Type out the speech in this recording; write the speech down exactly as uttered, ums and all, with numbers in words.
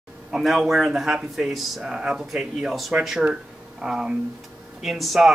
I'm now wearing the Happy Face uh, Applique E L sweatshirt. Um, inside.